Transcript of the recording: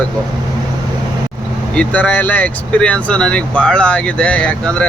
ಈ ಥರ ಎಲ್ಲ ಎಕ್ಸ್ಪೀರಿಯನ್ಸು ನನಗೆ ಭಾಳ ಆಗಿದೆ. ಯಾಕಂದರೆ